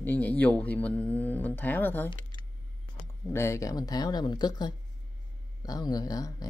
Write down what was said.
Đi nhảy dù thì mình tháo ra thôi, không đề cả, mình tháo ra mình cất thôi. Đó mọi người, đó.